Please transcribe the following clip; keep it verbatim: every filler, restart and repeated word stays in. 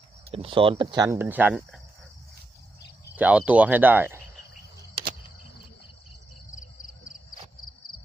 เป็นซ้อนเป็นชั้นเป็นชั้น จะเอาตัวให้ได้